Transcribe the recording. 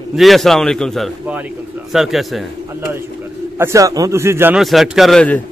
जी, अस्सलाम वालेकुम सर। वालेकुम सलाम। सर, कैसे हैं? अल्लाह का शुक्र। अच्छा, ਹੁਣ ਤੁਸੀਂ ਜਾਨਵਰ ਸਿਲੈਕਟ ਕਰ ਰਹੇ ਜੇ?